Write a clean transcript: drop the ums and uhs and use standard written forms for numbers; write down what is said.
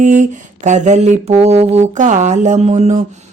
కదలిపోవు కాలమును.